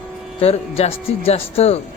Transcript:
तर जास्तीत जास्त.